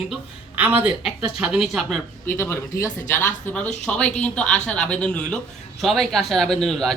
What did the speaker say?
কিন্তু আমাদের একটা ছাদের নিচে আপনার পেতে পারবেন, ঠিক আছে? যারা আসতে পারবে সবাইকে কিন্তু আসার আবেদন রইল, সবাইকে আসার আবেদন রইল। আর